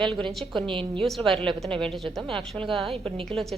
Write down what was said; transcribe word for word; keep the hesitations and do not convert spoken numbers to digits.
గురించి కొన్ని న్యూస్లు వైరల్ అయిపోతున్నాయి, ఏంటో చూద్దాం. యాక్చువల్గా ఇప్పుడు నిఖిల్ వచ్చేసి.